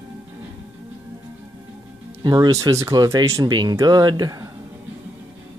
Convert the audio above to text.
Maru's physical evasion being good.